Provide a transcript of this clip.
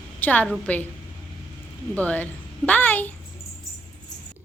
4 रुपये. बरं, बाय.